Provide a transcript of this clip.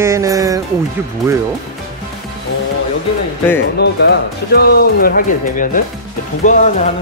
오, 이게 뭐예요? 여기는 이제 네. 연어가 수정을 하게 되면은 부관을 하는.